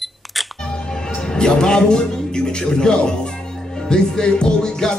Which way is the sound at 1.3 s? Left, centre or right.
Centre.